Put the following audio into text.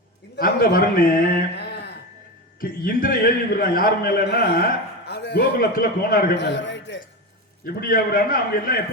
அந்த வருணே இந்திரன் ஏவி விடுறான். யார் மேலன்னா கோகுலத்துல கோனார்கள் மேல. எப்படி ஏவுறான்னா அவங்க எல்லாம்.